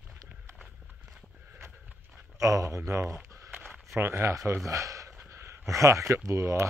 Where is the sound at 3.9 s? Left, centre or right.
Right.